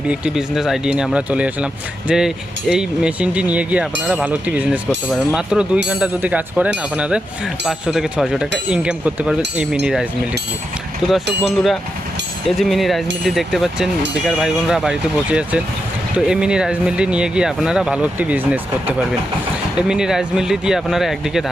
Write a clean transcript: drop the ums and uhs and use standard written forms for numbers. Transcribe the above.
একটি business idea নিয়ে আমরা চলে আসলাম যে এই মেশিনটি নিয়ে গিয়ে আপনারা ভালো একটি বিজনেস করতে পারবেন। মাত্র 2 ঘন্টা যদি কাজ করেন, আপনাদের 500 থেকে 600 টাকা ইনকাম করতে পারবেন এই মিনি রাইস মিলটি দিয়ে। তো দর্শক বন্ধুরা, এই যে মিনি রাইস মিলটি দেখতে পাচ্ছেন, বেকার ভাই বোনরা বাড়িতে বসে আছেন, তো এই মিনি রাইস মিলটি নিয়ে গিয়ে আপনারা ভালো একটি বিজনেস করতে পারবেন। এই মিনি রাইস মিলটি দিয়ে আপনারা একদিকে